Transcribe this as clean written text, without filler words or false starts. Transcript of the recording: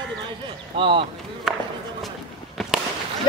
हाँ।